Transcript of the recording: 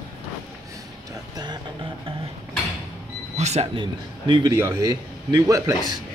What's happening? New video here, new workplace.